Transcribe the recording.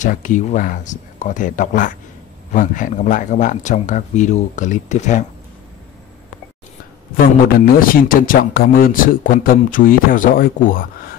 Tra cứu và có thể đọc lại. Vâng, hẹn gặp lại các bạn trong các video clip tiếp theo. Vâng, một lần nữa xin trân trọng cảm ơn sự quan tâm chú ý theo dõi của